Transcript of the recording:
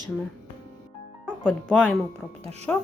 Подбаємо про пташок.